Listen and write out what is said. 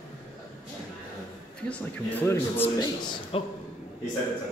Feels like I'm floating in space. Oh. He said it's.